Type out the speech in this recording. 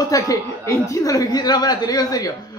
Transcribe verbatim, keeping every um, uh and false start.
Posta que entiendo lo que... No, pará, te lo digo en serio.